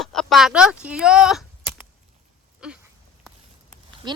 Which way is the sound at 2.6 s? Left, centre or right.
Centre.